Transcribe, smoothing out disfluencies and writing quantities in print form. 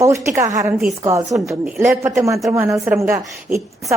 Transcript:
పౌష్టికాహారం తీసుకోవాల్సి ఉంటుంది. లేకపోతే మాత్రం అనవసరంగా ఈ